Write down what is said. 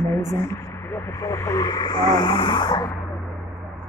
Amazing.